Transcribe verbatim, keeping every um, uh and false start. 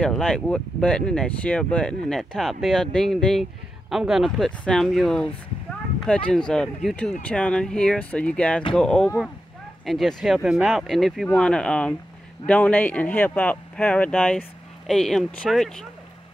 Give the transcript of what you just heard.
Like button and that share button and that top bell, ding ding. I'm gonna put Samuel's Hutchins' uh, YouTube channel here so you guys go over and just help him out. And if you wanna um, donate and help out Paradise A M Church,